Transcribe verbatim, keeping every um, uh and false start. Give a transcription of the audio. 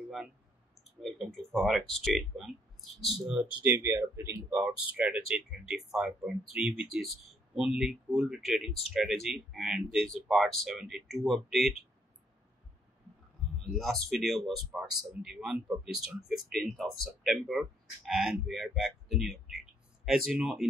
Everyone, welcome to Forex Trade One. So today we are updating about strategy twenty-five point three, which is only gold trading strategy, and there is a part seventy-two update. Uh, last video was part seventy-one, published on fifteenth of September, and we are back with the new update. As you know, in